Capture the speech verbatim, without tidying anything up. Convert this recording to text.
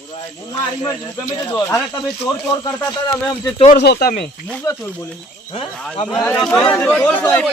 હું મારી મરજી, હું ગમે તે દોડું. અરે તમે ચોર ચોર કરતા હતા ને, અમે આમ છે ચોર છો તમે. હું શું ચોર બોલે? અમે ચોર છો.